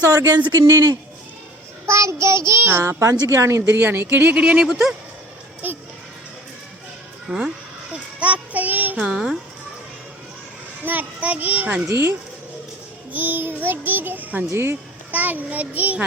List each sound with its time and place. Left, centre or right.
0.1 s speech: right
0.6 s speech: right
1.9 s child singing: right
3.0 s speech: right
3.8 s child singing: right
4.4 s speech: centre
5.6 s a child's voice: right
7.3 s speech: centre
8.2 s child singing: right
9.0 s speech: centre
10.8 s a child's voice: right
13.1 s child singing: right
14.5 s child singing: right
15.1 s a child's voice: right